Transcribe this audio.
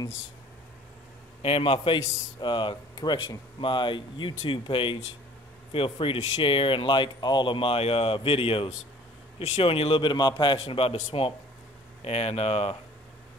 And my face, correction, my YouTube page. Feel free to share and like all of my videos. Just showing you a little bit of my passion about the swamp and